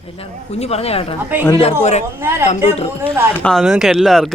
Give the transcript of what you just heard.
കുഞ്ഞു പറഞ്ഞ കേട്ടാ, എല്ലാവർക്കും ഓരോ കമ്പ്യൂട്ടർ. ആ, നിങ്ങൾക്ക് എല്ലാവർക്കും.